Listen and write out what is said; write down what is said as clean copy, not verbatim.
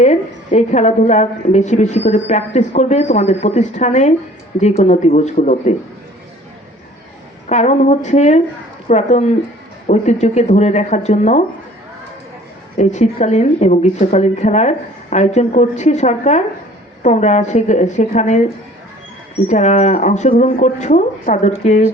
এই খেলাধুলা বেশি বেশি করে প্র্যাকটিস করবে তোমাদের প্রতিষ্ঠানে যে কোনো দিবসগুলোতে। কারণ হচ্ছে পুরাতন ঐতিহ্যকে ধরে রাখার জন্য এই শীতকালীন এবং গ্রীষ্মকালীন খেলার আয়োজন করছে সরকার। তোমরা সেখানে যারা অংশগ্রহণ করছো তাদেরকে।